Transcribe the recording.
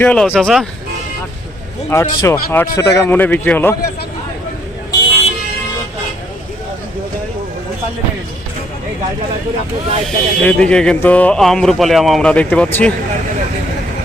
কি হলো চাচা? 800 টাকা মনে বিক্রি হলো। এদিকে কিন্তু আমরুপালি আম আমরা দেখতে পাচ্ছি।